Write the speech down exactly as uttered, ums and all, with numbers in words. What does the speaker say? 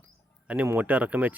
आणि मोठ्या रकमेचे.